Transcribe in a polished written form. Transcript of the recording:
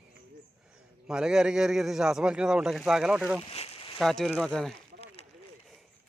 മല കയറി കയറി കയറി ശ്വാസം വലിക്കുന്ന സൗണ്ടൊക്കെ സകല ഒട്ടിടും കാറ്റ് വരുന്നുണ്ട് മച്ചാനെ.